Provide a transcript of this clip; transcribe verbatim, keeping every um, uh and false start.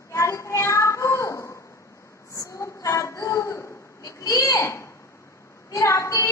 क्या लिख रहे हैं आप? सुखद लिख लिए। फिर आपके।